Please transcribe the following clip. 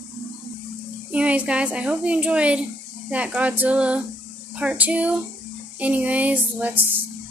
Anyways, guys, I hope you enjoyed that Godzilla Part 2. Anyways, let's